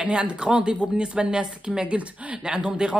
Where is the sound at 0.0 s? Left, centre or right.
Right.